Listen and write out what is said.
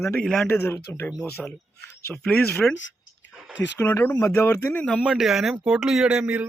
అంటే ఇలాంటివి జరుగుతుంటాయి మోసాలు. So please friends, తీసుకునేటప్పుడు మధ్యవర్తిని నమ్మండి. ఆయన ఏం కోట్లు ఇయ్యడే మీరు.